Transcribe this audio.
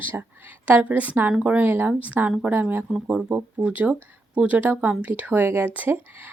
তারপরে স্নান করে নিলাম। স্নান করে আমি এখন করব পুজো। পুজোটাও কমপ্লিট হয়ে গেছে।